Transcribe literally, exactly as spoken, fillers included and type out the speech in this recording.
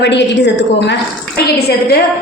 வடிகட்டிட்டு சேர்த்துக்கோங்க. வடிகட்டி சேர்த்துட்டு.